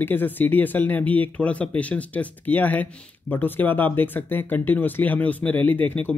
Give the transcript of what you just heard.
तरीके से CDSL ने अभी एक थोड़ा सा पेशेंस टेस्ट किया है, बट उसके बाद आप देख सकते हैं कंटिन्यूअसली हमें उसमें रैली देखने को।